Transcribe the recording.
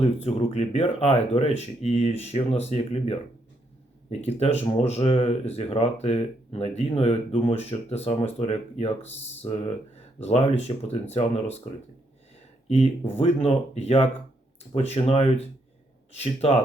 В цю гру Клібер. А, і до речі, і ще в нас є Клібер, який теж може зіграти надійно. Я думаю, що та сама історія, як з Лайвлі, ще потенціал не розкритий. І видно, як починають читати.